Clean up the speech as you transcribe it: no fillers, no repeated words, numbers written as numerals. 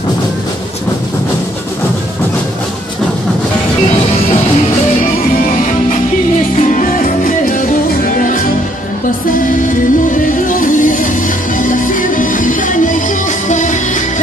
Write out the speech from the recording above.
Y es silvestre adora, un pasaje lleno de gloria, la sierra, montaña y costa.